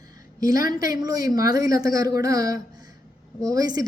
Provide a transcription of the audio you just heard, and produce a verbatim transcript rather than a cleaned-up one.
ఇలాంటి టైంలో ఈ మాధవీలత గారు కూడా ఓవైసీ.